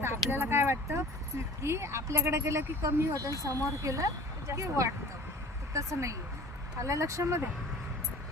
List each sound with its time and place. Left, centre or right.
0.0 s a sound: right
1.6 s speech: right
2.8 s a woman's voice: right